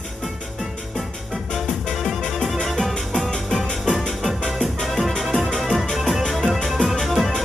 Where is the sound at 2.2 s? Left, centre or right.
Centre.